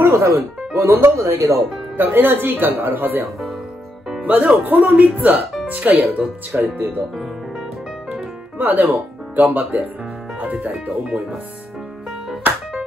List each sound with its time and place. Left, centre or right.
0.0 s speech: right
1.1 s speech: right
2.0 s speech: right
8.5 s speech: right